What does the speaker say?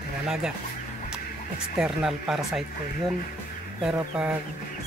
Alaga. External parasite po yun. Pero pag